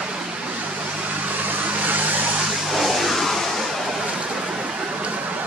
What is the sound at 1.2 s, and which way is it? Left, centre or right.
Vehicle, right.